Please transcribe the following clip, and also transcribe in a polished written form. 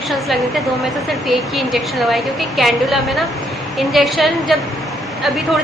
लगने थे, दो में से सिर्फ एक ही इंजेक्शन लगवाया, क्योंकि कैंडुला में ना इंजेक्शन जब अभी थोड़ी